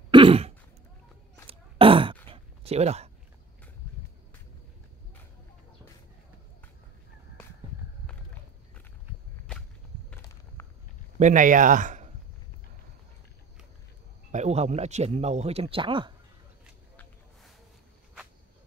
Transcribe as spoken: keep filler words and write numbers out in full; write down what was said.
Chịu rồi. Bên này à, vải u hồng đã chuyển màu hơi trắng trắng rồi.